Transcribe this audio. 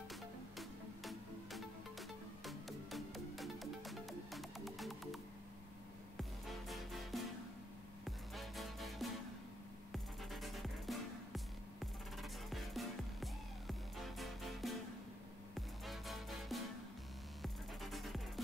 (no speech)